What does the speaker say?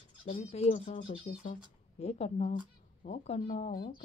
لمی پئی ہوساں، سوچساں، یہ کرنا، وہ کرنا، وہ۔